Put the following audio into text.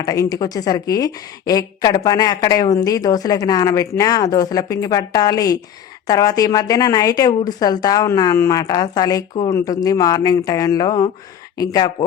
ఇంటికి వచ్చేసరికి ఎక్కడ పని అక్కడే ఉంది. దోశలకి నానబెట్టిన దోశల పిండి పట్టాలి. తర్వాత ఈ మధ్యన నైటే ఊడుసల్తా ఉన్నాను అనమాట. చలి ఎక్కువ ఉంటుంది మార్నింగ్ టైంలో. ఇంకా.